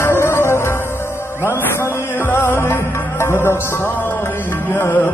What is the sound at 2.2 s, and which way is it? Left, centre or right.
Music, left.